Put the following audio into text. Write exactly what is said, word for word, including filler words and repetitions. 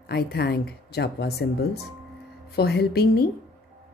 I thank Japwa Symbols for helping me.